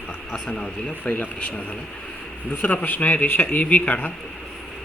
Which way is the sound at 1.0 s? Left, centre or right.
Left.